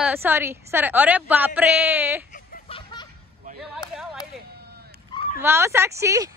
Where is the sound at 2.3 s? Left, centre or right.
Left.